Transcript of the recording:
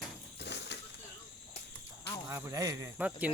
มาผู้ใดเนี่ย มากิน